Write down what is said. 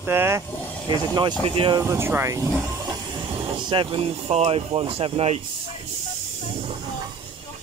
There, here's a nice video of a train. 75178.